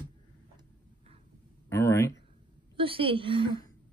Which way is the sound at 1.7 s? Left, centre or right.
Centre.